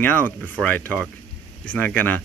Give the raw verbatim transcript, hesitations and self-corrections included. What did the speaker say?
Out before I talk. It's not gonna.